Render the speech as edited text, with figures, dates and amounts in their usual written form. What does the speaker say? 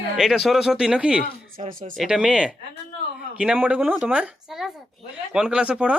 এটা সরস্বতী নাকি? এটা মেয়ে? কি নাম বটে কোনো তোমার? কোন ক্লাসে পড়ো?